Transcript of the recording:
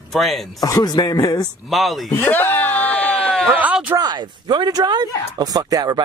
Friends. Whose name is? Molly. Yeah! Or I'll drive. You want me to drive? Yeah. Oh, fuck that. We're